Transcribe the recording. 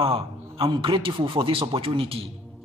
I'm grateful for this opportunity.